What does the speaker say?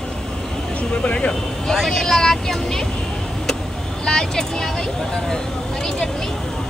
Tissue paper है क्या? ये बटर लगा के हमने लाल चटनी आ गई, हरी चटनी।